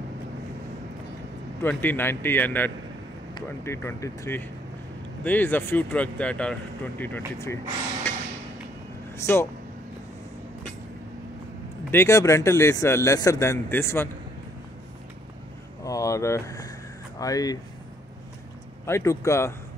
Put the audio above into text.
2090 and at 2023. There is a few trucks that are 2023. So day cab rental is lesser than this one. Or I took a